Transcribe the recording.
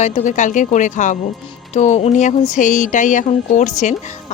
তোকে কালকে করে খাওয়াবো। তো উনি এখন সেইটাই এখন করছেন।